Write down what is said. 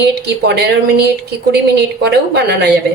কি 15 মিনিট কি 20 মিনিট পরেও বানানো যাবে।